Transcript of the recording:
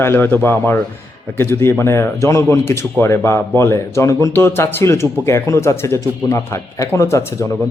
তাহলে হয়তো বা আমারকে যদি মানে জনগণ কিছু করে বা বলে, জনগণ তো চাচ্ছিল চুপ্পুকে, এখনও চাচ্ছে যে চুপ্পু না থাক, এখনও চাচ্ছে জনগণ।